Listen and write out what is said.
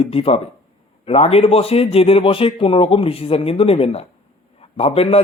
বৃদ্ধি পাবে। রাগের বশে, জেদের বশে কোনো রকম ডিসিশান কিন্তু নেবেন না। ভাববেন না।